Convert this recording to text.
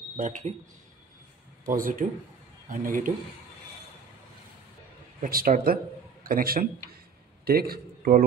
Battery, positive and negative. Let's start the connection. Take 12.